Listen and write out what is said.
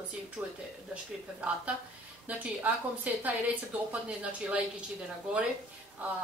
Čujete da škripe vrata. Znači, ako vam se taj recept dopadne, znači lajkić ide na gore. A